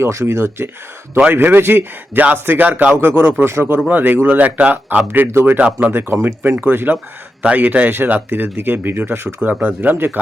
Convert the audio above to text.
অসুবিধা হচ্ছে। তো আমি ভেবেছি যে আজ থেকে আর কাউকে কোনো প্রশ্ন করবো না, রেগুলার একটা আপডেট দেবো, এটা আপনাদের কমিটমেন্ট করেছিলাম। তাই এটা এসে রাত্রিরের দিকে ভিডিওটা শ্যুট করে আপনাদের দিলাম যে।